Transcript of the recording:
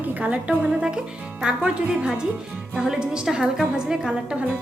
কি কালারটাও ভালো থাকে। তারপর যদি ভাজি তাহলে জিনিসটা হালকা ভাজলে কালারটা ভালো।